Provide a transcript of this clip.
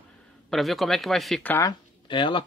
Para ver como é que vai ficar ela.